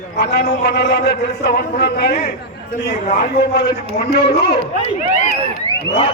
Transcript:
అన్న నువ్వు మొన్నటిదాకా గెలుస్తావు అనుకున్నాను, కానీ ఈ రాజగోపాల్ రెడ్డి మొన్నోడు.